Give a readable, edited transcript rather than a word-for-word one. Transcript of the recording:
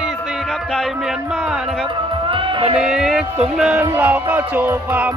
4 ครับไทยเมียนมานะครับ วันนี้สูงเนินเราก็โชว์ความ